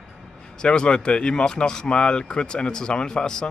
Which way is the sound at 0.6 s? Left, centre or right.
Centre.